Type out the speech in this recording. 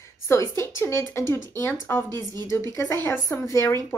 So stay tuned until the end of this video because I have some very important